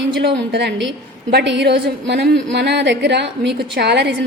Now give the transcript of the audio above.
రేంజ్లో ఉంటుందండి. బట్ ఈరోజు మనం మన దగ్గర మీకు చాలా రీజనబుల్.